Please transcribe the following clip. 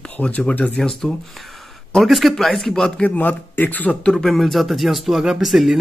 बहुत जबरदस्त। जी दोस्तों, और इसके प्राइस की बात करें तो मात्र 170 रुपये मिल जाता है। जी दोस्तों, अगर आप इसे लेना